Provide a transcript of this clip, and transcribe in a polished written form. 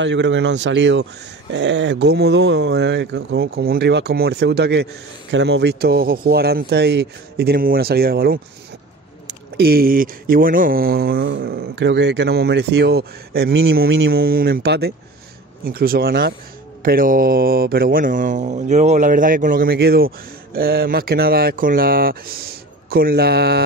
Yo creo que no han salido cómodos, como un rival como el Ceuta que lo hemos visto jugar antes y tiene muy buena salida de balón. Y bueno, creo que no hemos merecido mínimo, mínimo un empate, incluso ganar. Pero bueno, yo la verdad que con lo que me quedo más que nada es con la